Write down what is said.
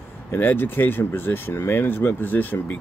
An education position, a management position.